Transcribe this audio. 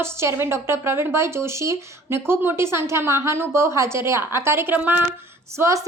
Chairman doctor Pravinbhai Joshi અને ખૂબ મોટી સંખ્યામાં મહાનુભાવ હાજર રહ્યા. આ કાર્યક્રમમાં સ્વસ્થ.